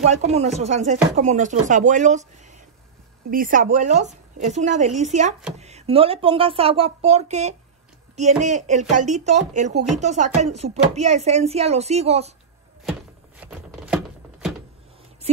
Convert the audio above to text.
Igual como nuestros ancestros, como nuestros abuelos, bisabuelos. Es una delicia. No le pongas agua porque tiene el caldito, el juguito saca su propia esencia, los higos.